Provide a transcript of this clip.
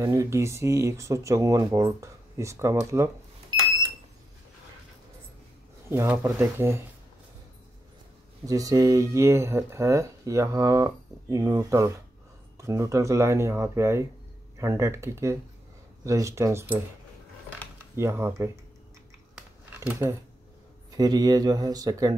यानी DC 154 volt. इसका मतलब यहाँ पर देखें, जैसे ये है यहाँ न्यूट्रल, तो न्यूट्रल की लाइन यहाँ पे आई 100 के रेजिस्टेंस पे यहाँ पे, ठीक है। फिर ये जो है सेकंड।